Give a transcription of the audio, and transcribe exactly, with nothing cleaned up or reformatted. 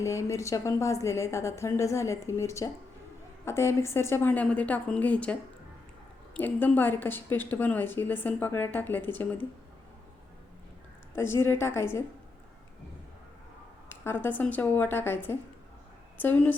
मिरच्या पण भाजलेल्या आहेत. आता थंड झाल्या ती मिरच्या. आता या मिक्सरच्या भांड्यामध्ये टाकून घ्यायच्यात. एकदम बारीक अशी पेस्ट बनवायची. लसण पाकळ्या टाकल्या त्याच्यामध्ये. आता जिरे टाकायचे, अर्धा चमचा ओवा टाकायचे, चवीनुसार.